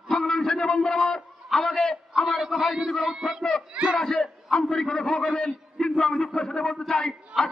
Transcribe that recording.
সংগ্রামী সাথী বন্ধুরা আমার, আমাকে আমার কথায় যদি কোনো উত্তর চলে আসে আন্তরিকভাবে ক্ষমা করবেন, কিন্তু আমি দুঃখের সাথে বলতে চাই।